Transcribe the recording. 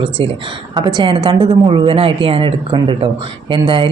ചൊറിച്ചിൽ. അപ്പോൾ ചേനത്തണ്ട് ഇത് മുഴുവനായിട്ട് ഞാൻ എടുക്കുന്നുണ്ട് കേട്ടോ. എന്തായാലും.